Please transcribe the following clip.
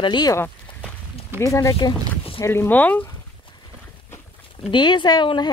Lío. Dicen de que el limón, dice una